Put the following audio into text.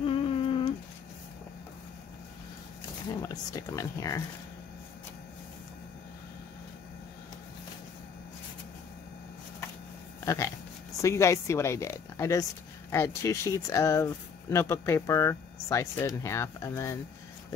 I want to stick them in here. Okay, so you guys see what I did. I had two sheets of notebook paper, sliced it in half, and then